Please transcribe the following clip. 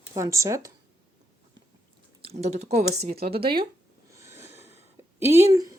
Планшет. Додаткове світло додаю. І